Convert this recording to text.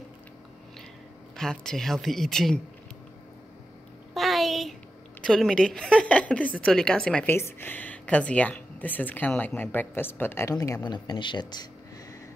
Path to healthy eating. Bye. Tolumide. This is Tolu. You can't see my face because, yeah, this is kind of like my breakfast, but I don't think I'm going to finish it.